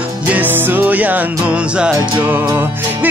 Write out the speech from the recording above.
Yesu yankunze atyo.